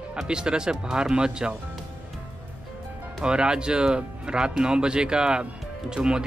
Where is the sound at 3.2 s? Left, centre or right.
Right.